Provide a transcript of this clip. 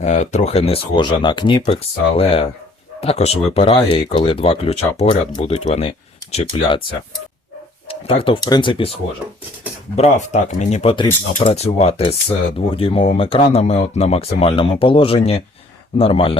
Трохи не схожа на Knipex, але також випирає, і коли два ключа поряд, будуть вони чіплятися. Так то, в принципі, схоже. Брав так, мені потрібно працювати з двохдюймовими кранами от на максимальному положенні. Нормально.